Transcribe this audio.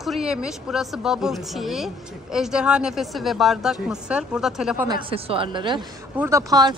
Kuru yemiş. Burası bubble tea. Ejderha nefesi ve bardak mısır. Burada telefon aksesuarları. Burada parfüm.